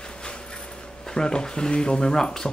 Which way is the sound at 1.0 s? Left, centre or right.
Centre.